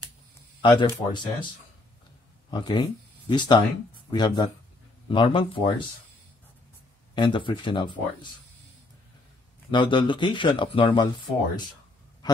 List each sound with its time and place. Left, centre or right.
0.6 s speech: centre
2.5 s speech: centre
7.2 s speech: centre
9.7 s speech: centre